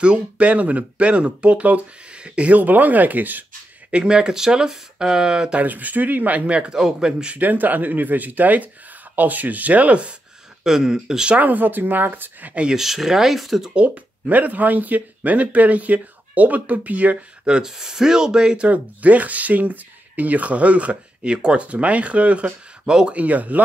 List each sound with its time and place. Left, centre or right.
0.0 s speech: right
2.5 s speech: right
3.9 s speech: right
5.6 s speech: right
6.8 s speech: centre
7.3 s speech: right
10.6 s speech: centre
11.3 s speech: right
12.7 s speech: centre
13.7 s speech: right
17.5 s speech: centre
18.7 s speech: right
22.8 s speech: centre
23.1 s speech: right